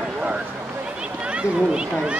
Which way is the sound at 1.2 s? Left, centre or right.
Centre.